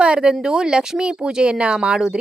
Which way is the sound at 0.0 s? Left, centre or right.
Right.